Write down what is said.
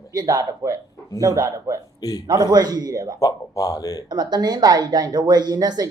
ပစ်တာတစ်ဖွဲ့လှုပ်တာတစ်ဖွဲ့ အေး နောက်တစ်ဖွဲ့ရှိသေးတယ်ဗျ။ ဘာလဲ။ အဲ့မှာတနင်္သာရီတိုင်းထားဝယ်ရေနက်ဆိပ်။